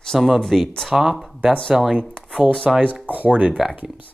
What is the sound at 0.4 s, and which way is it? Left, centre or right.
Speech, centre.